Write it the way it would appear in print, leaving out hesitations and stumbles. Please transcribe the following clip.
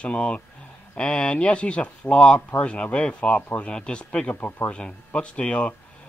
And yes, he's a flawed person, a very flawed person, a despicable person, but still.